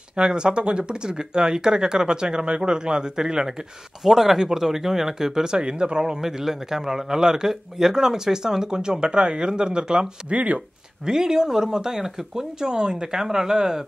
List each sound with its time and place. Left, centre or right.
0.1 s a man's voice: right
4.0 s speech: centre
5.5 s a man's voice: right
6.2 s a man's voice: centre
10.3 s speech: right
11.1 s a man's voice: right
12.5 s a man's voice: right